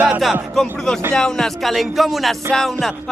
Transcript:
Compro dos llaunes, calent com una sauna.